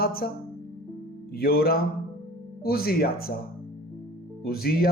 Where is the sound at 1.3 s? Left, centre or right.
Left.